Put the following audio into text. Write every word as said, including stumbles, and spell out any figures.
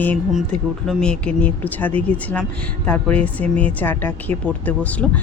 মেয়ে ঘুম থেকে উঠলো, মেয়েকে নিয়ে একটু ছাদে গিয়েছিলাম, তারপরে এসে মেয়ে চাটা খেয়ে পড়তে বসলো।